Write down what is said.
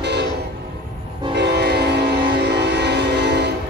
(no speech)